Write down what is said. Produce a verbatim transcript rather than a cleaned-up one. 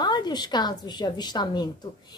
Vários casos de avistamento.